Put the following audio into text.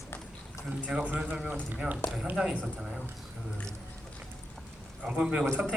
제가 부연 설명을 드리면 제가 현장에 있었잖아요. 안보현 배우가 첫